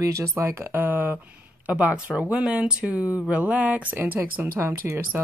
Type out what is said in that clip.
Be just like a box for women to relax and take some time to yourself.